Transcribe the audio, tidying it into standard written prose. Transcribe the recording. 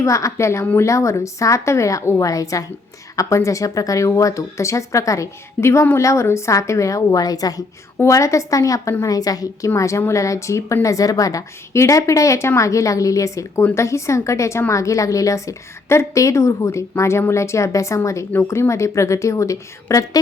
दिवा आपल्याला मुलावरून 7 वेळा ओवाळायचा आहे. आपण जशा प्रकारे ओवाळतो तशाच प्रकारे दिवा मुलावरून 7 वेळा ओवाळायचा आहे. ओवाळत असताना आपण म्हणायचं आहे की माझ्या मुलाला जी पण नजरबाधा, इडापिडा याच्या मागे लागलेली असेल, कोणतंही संकट याच्या मागे लागलेलं असेल तर ते दूर होऊ दे. माझ्या मुलाची अभ्यासामध्ये, नोकरीमध्ये प्रगती होऊ दे. प्रत्येक.